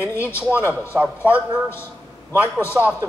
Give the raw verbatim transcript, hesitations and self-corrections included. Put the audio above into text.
In each one of us, our partners, Microsoft.